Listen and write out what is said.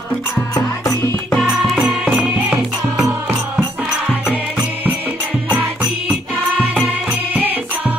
जीता रहे 100 साल रे लल्ला, जीता रहे।